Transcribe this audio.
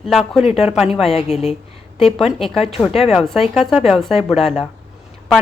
लाखो लिटर पाणी वाया गेले, ते पण एका छोट्या व्यावसायिकाचा व्यवसाय बुडाला.